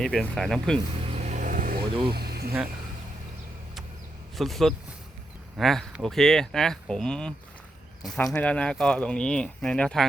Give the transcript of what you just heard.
นี่เป็นสายน้ำผึ้ง โอ้โหดูนะฮะ สุดๆนะโอเคนะผม ทำให้แล้วนะก็ตรงนี้ในแนวทาง